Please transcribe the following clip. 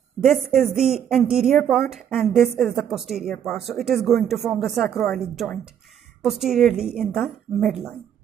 This is the anterior part and this is the posterior part. So it is going to form the sacroiliac joint posteriorly in the midline.